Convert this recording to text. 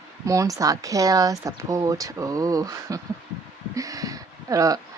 Moon Circle support. အိုးအဲ့တော့။